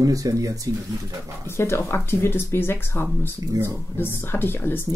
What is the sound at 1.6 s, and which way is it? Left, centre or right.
Speech, left.